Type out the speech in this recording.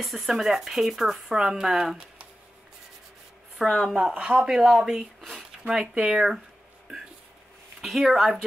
This is some of that paper from Hobby Lobby right there. Here I've